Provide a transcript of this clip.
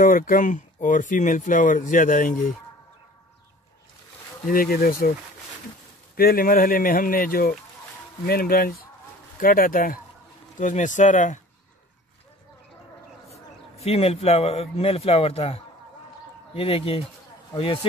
Flower कम और female flower ज़्यादा आएंगे। ये देखिए दोस्तों, पहले मरहले में हमने जो मेन ब्रांच काटा था तो उसमें सारा female flower, male flower था। ये देखिए, और ये।